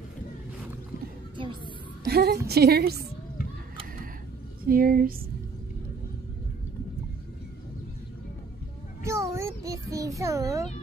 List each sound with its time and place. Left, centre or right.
2.0 s a woman's voice: right
4.6 s a woman's voice: right
9.0 s child singing: centre